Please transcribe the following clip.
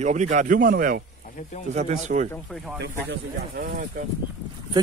Obrigado, viu, Manuel? Deus abençoe. Tem um feijãozinho de arranca.